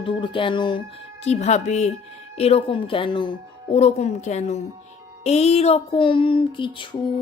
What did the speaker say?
দূর কেন, কিভাবে, এরকম কেন, ওরকম কেন, এই রকম কিছু।